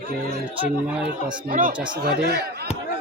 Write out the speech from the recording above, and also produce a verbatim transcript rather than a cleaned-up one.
চিন্ময় পাঁচ নম্বর জার্সিধারী।